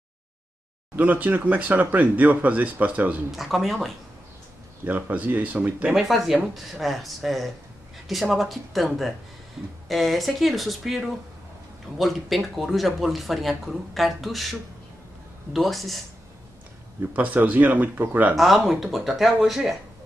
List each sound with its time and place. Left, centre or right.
0.9 s speech: right
3.3 s speech: centre
4.8 s speech: right
5.9 s speech: centre
17.1 s speech: right
18.3 s speech: centre